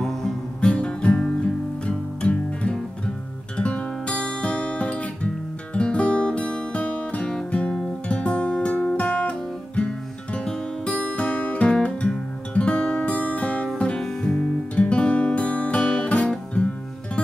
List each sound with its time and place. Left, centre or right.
0.0 s music: centre
0.6 s music: left